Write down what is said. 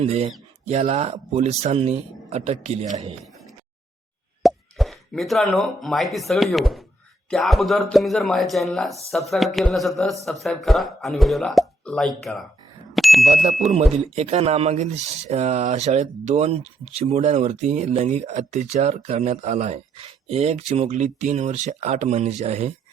याला पोलिसांनी अटक केली आहे. मित्रांनो, माहिती सगळी घेऊ त्या अगोदर तुम्ही जर माझ्या चॅनलला सबस्क्राईब केलं नसेल तर सबस्क्राईब करा आणि व्हिडिओला लाईक करा. बदलापूरमधील एका नामांकित शाळेत दोन चिमुरड्यांवरती लैंगिक अत्याचार करण्यात आला आहे. एक चिमुकली 3 वर्षे 8 महिन्याची आहे.